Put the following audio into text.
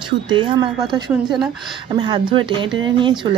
কিছুতেই আমার কথা শুনছে না, আমি হাত ধরে টেনে টেনে নিয়ে চলে।